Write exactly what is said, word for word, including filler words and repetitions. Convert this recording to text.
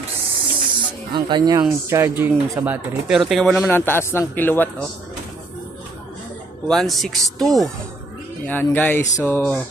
Ang kanyang charging sa battery. Pero tingnan mo naman ang taas ng kilowatt, oh. one sixty-two. Yan guys, so.